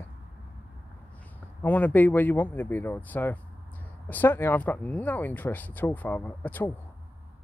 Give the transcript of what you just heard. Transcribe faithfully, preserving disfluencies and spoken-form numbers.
I want to be where you want me to be, Lord. So certainly I've got no interest at all, Father, at all.